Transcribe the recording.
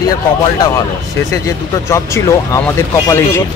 কপালটা ভালো, শেষে যে দুটো চপ ছিল আমাদের কপালেই ছিল।